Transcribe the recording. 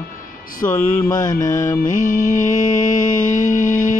சொல் மனமே.